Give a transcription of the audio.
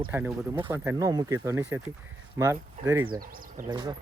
પૂઠાને એવું બધું મૂકવાનું થાય, ન મૂકીએ તો નીચેથી માલ ગરી જાય. એટલે જો.